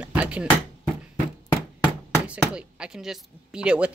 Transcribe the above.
I can just beat it with